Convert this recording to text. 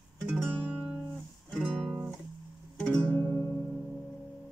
(no speech)